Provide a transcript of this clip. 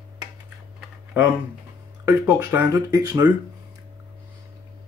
It's bog standard, it's new.